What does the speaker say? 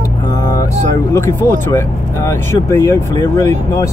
So looking forward to it. It should be hopefully a really nice